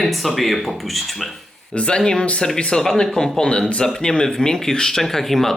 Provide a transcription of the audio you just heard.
Więc sobie je popuśćmy. Zanim serwisowany komponent zapniemy w miękkich szczękach imadła,